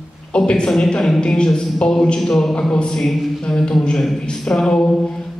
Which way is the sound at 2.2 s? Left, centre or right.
Centre.